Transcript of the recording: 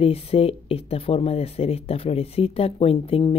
Parece esta forma de hacer esta florecita? Cuéntenme.